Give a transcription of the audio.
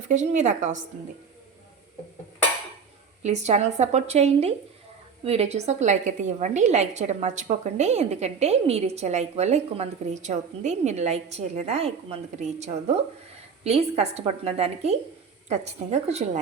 Notification మీ దాకా వస్తుంది. Please channel support చేయండి. వీడియో చూసి ఒక లైక్ అయితే ఇవ్వండి. లైక్ చేయడం మర్చిపోకండి, ఎందుకంటే మీరు ఇచ్చే లైక్ వల్ల ఎక్కువ మందికి రీచ్ అవుతుంది. మీరు లైక్ చేయలేదా ఎక్కువ మందికి రీచ్ అవ్వదు. ప్లీజ్ కష్టపడుతున్న దానికి ఖచ్చితంగా కొంచెం.